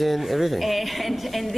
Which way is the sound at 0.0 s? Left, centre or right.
Centre.